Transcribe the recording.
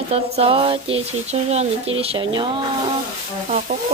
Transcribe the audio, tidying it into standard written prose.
Cho chị chỉ cho nó chỉ đi sợ nhỏ họ có.